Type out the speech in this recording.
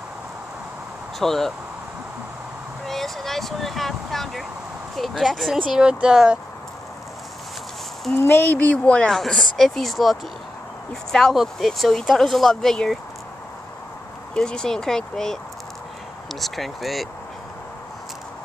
Just hold up. Alright, that's a nice 1.5 pounder. Okay, Nice Jackson's here with the maybe 1 ounce if he's lucky. He foul hooked it, so he thought it was a lot bigger. He was using a crankbait. This crankbait.